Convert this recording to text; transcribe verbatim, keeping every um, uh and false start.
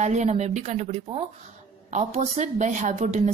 Value நம்ம எப்படி கண்டுபிடிப்போம்? Opposite by hypotenuse.